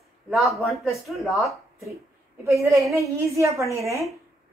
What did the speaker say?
Log 1 plus 2 log 3. இப்போ இதில் என்ன ஈஸியாக பண்ணிடுறேன்.